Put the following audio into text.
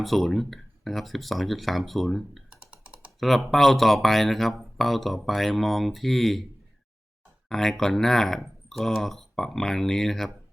นะครับ 12.30 สำหรับเป้าต่อไปนะครับ เป้าต่อไปมองที่ high ก่อนหน้าก็ประมาณนี้นะครับ